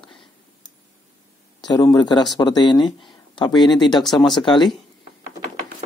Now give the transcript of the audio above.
Jarum bergerak seperti ini, tapi ini tidak sama sekali.